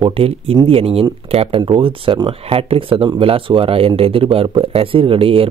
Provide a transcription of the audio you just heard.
போட்டியில் இந்திய அணியின் கேப்டன் ரோஹித் சர்மா ஹேட்ரிக் சதம் விளாசுவாரா என்ற எதிர்பார்ப்பு ரசிகர்களிடையே.